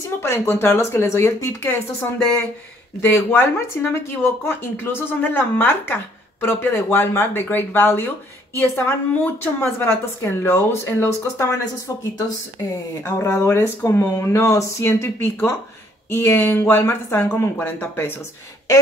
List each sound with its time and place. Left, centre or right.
0.0 s speech: left
13.0 s speech: left